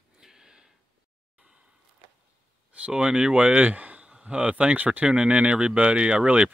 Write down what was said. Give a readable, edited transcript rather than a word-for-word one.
So anyway, thanks for tuning in, everybody. I really